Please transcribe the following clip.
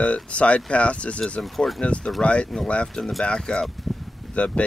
The side pass is as important as the right and the left and the back up. The